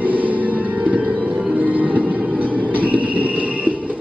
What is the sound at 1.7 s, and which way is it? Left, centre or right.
Music, right.